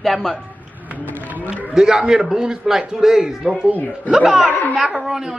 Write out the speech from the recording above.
That much. They got me in the boonies for like 2 days, no food. Look at all this macaroni on.